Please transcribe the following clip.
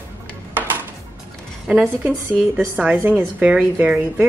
And as you can see, the sizing is very, very, very